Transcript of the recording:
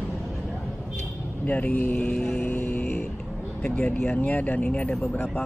Dari kejadiannya, dan ini ada beberapa